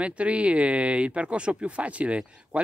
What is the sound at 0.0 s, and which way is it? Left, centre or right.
Speech, right.